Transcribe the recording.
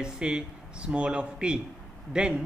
Say small of t, then.